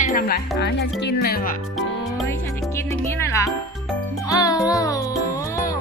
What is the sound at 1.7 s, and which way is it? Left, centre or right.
Music, centre.